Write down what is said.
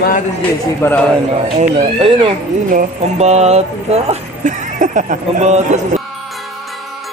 Natin si JC para Ayun o. Ayun o. Ayun o. Ayun o. Pambata. Pambata sa.